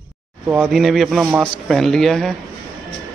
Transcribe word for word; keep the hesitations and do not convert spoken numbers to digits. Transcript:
तो आदि ने भी अपना मास्क पहन लिया है।